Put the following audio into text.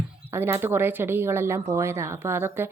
അതിനകത്ത് കുറേ ചെടികളെല്ലാം പോയതാണ്. അപ്പോൾ അതൊക്കെ.